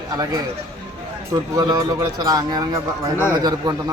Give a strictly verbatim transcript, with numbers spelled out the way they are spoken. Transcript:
అలాగే తూర్పుగోదావరిలో కూడా చాలా అంగరంగ వైభవంగా జరుపుకుంటున్నాం.